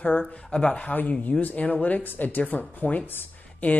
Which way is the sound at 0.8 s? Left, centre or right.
Left.